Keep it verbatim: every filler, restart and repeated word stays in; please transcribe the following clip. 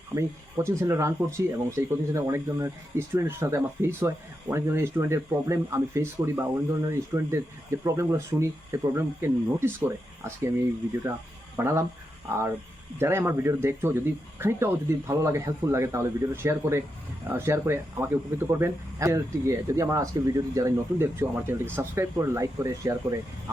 আমি coaching centre run করছি এবং সেই কোচিং সেন্টারে অনেক ধরনের স্টুডেন্টের সাথে আমার ফেস হয়, অনেক ধরনের স্টুডেন্টের প্রবলেম আমি ফেস করি বা অনেক ধরনের স্টুডেন্টদের যে প্রবলেমগুলো শুনি, সেই প্রবলেমকে নোটিস করে আজকে আমি এই ভিডিওটা বানালাম। আর যারাই আমার ভিডিওটা দেখছো, যদি খানিকটাও যদি ভালো লাগে, হেল্পফুল লাগে, তাহলে ভিডিওটা শেয়ার করে শেয়ার করে আমাকে উপকৃত করবেন। চ্যানেলটিকে যদি আমার আজকে ভিডিওটি যারা নতুন দেখছো, আমার চ্যানেলটিকে সাবস্ক্রাইব করে, লাইক করে, শেয়ার করে।